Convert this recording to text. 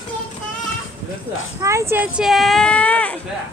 嗨，姐姐。